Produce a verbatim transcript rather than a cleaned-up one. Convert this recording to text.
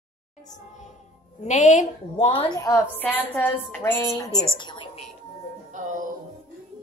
Name one of Santa's reindeer. Killing me. Oh.